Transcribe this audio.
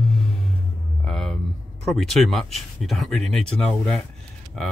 Probably too much. You don't really need to know all that.